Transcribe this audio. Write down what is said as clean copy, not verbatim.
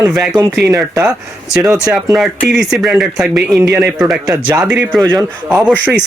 Vacuum ক্লিনারটা, যেটা হচ্ছে আপনার টিভিসি ব্র্যান্ডেড থাকবে, ইন্ডিয়ান এই প্রোডাক্টটা যাদেরই প্রয়োজন অবশ্যই।